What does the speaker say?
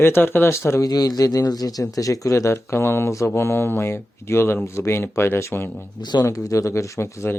Evet arkadaşlar, videoyu izlediğiniz için teşekkür eder. Kanalımıza abone olmayı, videolarımızı beğenip paylaşmayı unutmayın. Bir sonraki videoda görüşmek üzere.